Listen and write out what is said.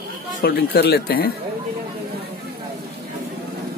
Soldering कर लेते हैं।